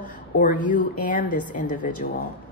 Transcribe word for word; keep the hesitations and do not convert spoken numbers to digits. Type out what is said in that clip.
or you and this individual.